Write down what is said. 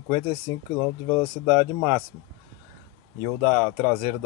55 km de velocidade máxima. E o da traseira.